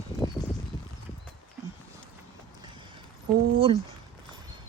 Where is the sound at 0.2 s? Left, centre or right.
Centre.